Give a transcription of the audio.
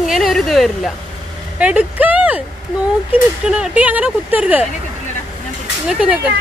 ഇങ്ങനെ ഒരു ഇത് വരില്ല. എടുക്ക, നോക്കി നിക്കണ ടീ, അങ്ങനെ കുത്തരുത്. നിക്ക് നിക്ക്.